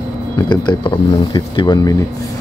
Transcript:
Nagantay pa kami ng 51 minutes.